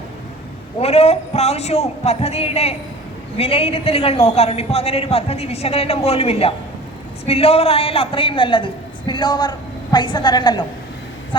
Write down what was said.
ഓരോ പ്രാവശ്യവും പദ്ധതിയുടെ വിലയിരുത്തലുകൾ നോക്കാറുണ്ട്. ഇപ്പൊ അങ്ങനെ ഒരു പദ്ധതി വിശകലനം പോലുമില്ല. സ്പില്ലോവർ ആയാൽ അത്രയും നല്ലത്. സ്പില്ലോവർ പൈസ തരണ്ടല്ലോ.